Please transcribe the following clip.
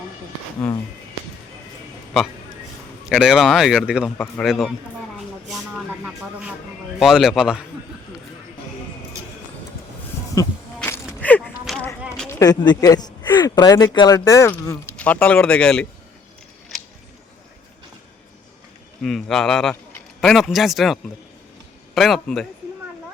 పా, ఇక్కడ దిగదామా? ఇక్కడ దిగదాం పా, ఇక్కడ ఏదో ఉంది. పోదులే పద. దిగేసి ట్రైన్ ఎక్కాలంటే పట్టాలు కూడా దిగాలి. రా రా రా, ట్రైన్ వస్తుంది ఛాన్స్, ట్రైన్ వస్తుంది, ట్రైన్ వస్తుంది.